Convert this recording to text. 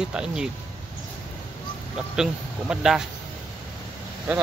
Tản nhiệt đặc trưng của Mazda. Rất là.